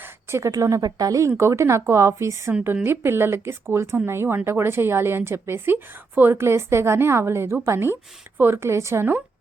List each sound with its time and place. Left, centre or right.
0.0 s a woman's voice: right
1.4 s speech: right
2.5 s a woman's voice: right
5.7 s a woman's voice: right
6.3 s speech: right